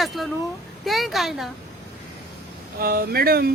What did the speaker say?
आसलो न्हू, तेंय कांय ना. मॅडम.